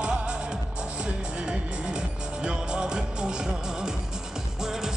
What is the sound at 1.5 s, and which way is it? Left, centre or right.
Music, centre.